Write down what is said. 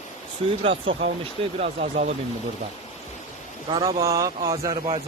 Suyu biraz çoxalmışdı, biraz azalıb indi burada. Qarabağ, Azərbaycan.